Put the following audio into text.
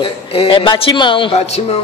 É batimão. Batimão.